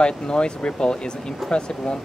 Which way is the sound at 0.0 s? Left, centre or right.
Left.